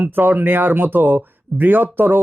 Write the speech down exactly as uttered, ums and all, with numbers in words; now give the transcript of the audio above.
নিয়ন্ত্রণ নেয়ার মতো বৃহত্তর।